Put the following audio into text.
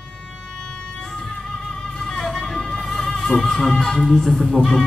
สงครามครั้งนี้จะสงบลง